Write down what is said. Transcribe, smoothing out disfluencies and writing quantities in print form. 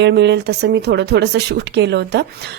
मिळेल तसं मी थोडं थोडंसं शूट केलं होतं.